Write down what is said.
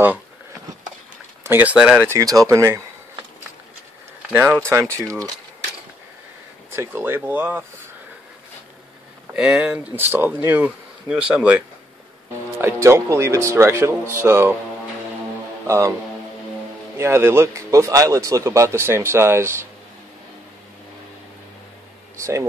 I guess that attitude's helping me. Now, time to take the label off and install the new assembly. I don't believe it's directional, so yeah, they look, both eyelets look about the same size, same